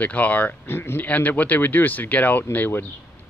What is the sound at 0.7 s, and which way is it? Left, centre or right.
Speech, left.